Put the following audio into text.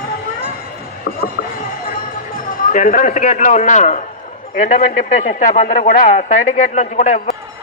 Entrance గేట్లో ఉన్న endowment deputation staff అందరూ కూడా సైడ్ గేట్ నుంచి కూడా.